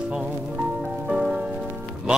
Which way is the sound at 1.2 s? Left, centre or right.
Centre.